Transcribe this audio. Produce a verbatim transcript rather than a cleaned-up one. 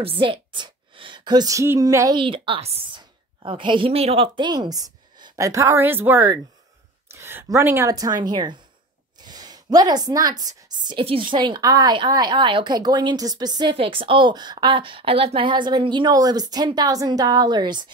It. 'Cause he made us. Okay, he made all things by the power of his word. Running out of time here. Let us not, if you're saying I, I, I, okay, going into specifics. Oh, I, I left my husband, you know, it was ten thousand dollars.